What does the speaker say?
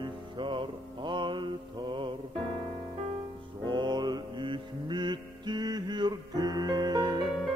Alter soll ich mit dir gehen?